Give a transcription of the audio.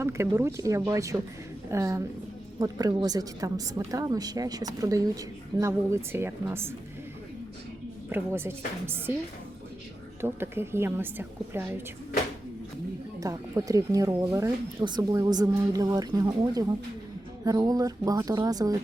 Беруть, я бачу, от привозять там сметану, ще щось продають на вулиці, як нас привозять там сіл, то в таких ємностях купляють. Так, потрібні ролери, особливо зимою для верхнього одягу. Ролер багаторазовий.